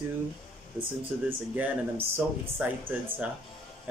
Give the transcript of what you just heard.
To listen to this again, and I'm so excited sa